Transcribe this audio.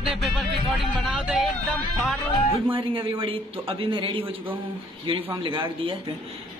Paper की recording बनाओ तो एकदम। Good morning everybody. तो अभी मैं रेडी हो चुका हूँ, यूनिफॉर्म लगा दिया है।